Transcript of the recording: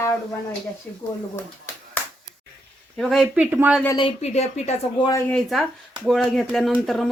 लाडू बनवायचे असे गोल गोल. हे बघा, हे पीठ मळलेलं आहे. पिठाचा गोळा घ्यायचा. गोळा घेतल्यानंतर.